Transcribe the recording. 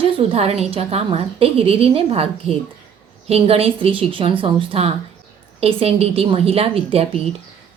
सुधारणेच्या कामात ते हिरिरीने भाग घेत. हिंगणे स्त्री शिक्षण संस्था, SNDT महिला विद्यापीठ.